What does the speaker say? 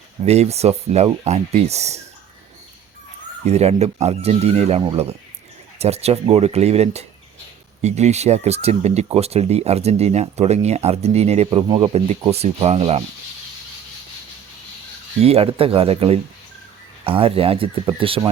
Waves of Love and Peace. ഇത് രണ്ടും അർജൻറ്റീനയിലാണുള്ളത്. Church of God Cleveland, Iglesia Christian Pentecostal de Argentina തുടങ്ങിയ അർജൻറ്റീനയിലെ പ്രമുഖ പെന്തിക്കോസ് വിഭാഗങ്ങളാണ്. ഈ അടുത്ത കാലങ്ങളിൽ ആ രാജ്യത്ത് പ്രത്യക്ഷമായ.